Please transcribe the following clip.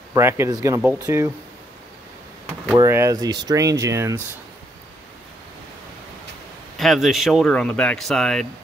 bracket is going to bolt to, whereas the strange ends have this shoulder on the back side.